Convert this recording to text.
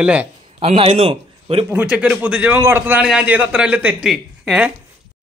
അല്ലേ? അന്നായിരുന്നു ഒരു പൂച്ചക്കൊരു പുതുജീവൻ കൊടുത്തതാണ് ഞാൻ ചെയ്ത അത്ര വലിയ തെറ്റ്.